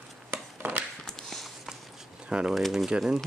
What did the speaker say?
How do I even get in